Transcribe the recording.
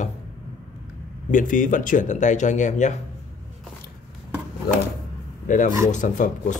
Miễn phí vận chuyển tận tay cho anh em nhé. Rồi, đây là một sản phẩm của.